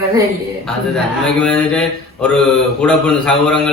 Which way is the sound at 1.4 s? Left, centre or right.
Centre.